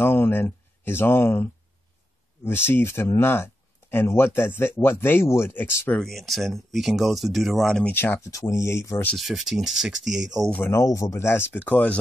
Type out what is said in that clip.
Own, and his own received him not. And what they would experience. And we can go through Deuteronomy chapter 28, verses 15 to 68 over and over, but that's because